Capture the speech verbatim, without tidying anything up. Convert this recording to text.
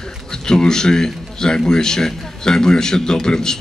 Którzy zajmują się, zajmują się dobrem.